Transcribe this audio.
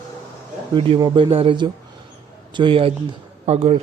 વિડીયોમાં બન્યા રહેજો. જોઈએ આજ આગળ.